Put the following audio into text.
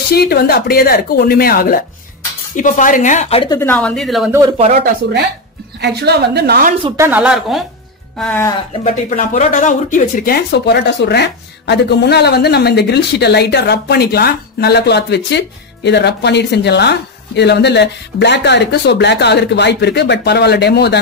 Sheet வந்து அப்படியே தான் இருக்கு, ஒண்ணுமே ஆகல. இப்ப பாருங்க, அடுத்தது நான் வந்து இதுல வந்து ஒரு பரோட்டா சுடுறேன். ஆக்சுவலா வந்து நான் சுட்டா நல்லா இருக்கும். பட் இப்ப நான் பரோட்டா தான் உருட்டி வச்சிருக்கேன். சோ பரோட்டா சுடுறேன். அதுக்கு முன்னால வந்து நம்ம இந்த கிரில் ஷீட்டை லைட்டா ரப் பண்ணிக்கலாம். நல்ல கிளாத் வச்சு இதை ரப் பண்ணிட்டு செஞ்சிடலாம். இதுல வந்து பிளாக்கா இருக்கு, சோ பிளாக் ஆகிறதுக்கு வாய்ப்பு இருக்கு. பட் பரவாயில்ல, டெமோ.